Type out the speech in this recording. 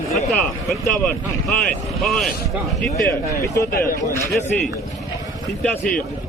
50, 55, 60, 65, 70, 75, 80, 85.